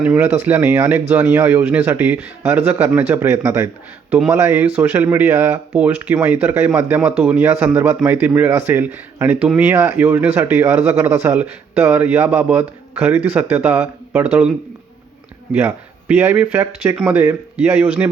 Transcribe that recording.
मिळत असल्याने अनेक जण या योजनेसाठी अर्ज करण्याच्या प्रयत्नात आहेत. तुम्हालाही social media post किंवा इतर काही माध्यमातून या संदर्भात माहिती मिळत असेल आणि तुम्ही या योजनेसाठी अर्ज करत असाल तर याबाबत खरी ती सत्यता पडताळून घ्या. PIB fact चेकमध्ये या योजने.